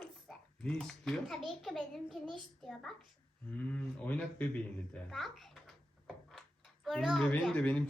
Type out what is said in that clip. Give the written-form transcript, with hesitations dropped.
Ne istiyor? Tabii ki benimkini istiyor bak. Oynat bebeğini de. Bak. Benim bebeğim de benim.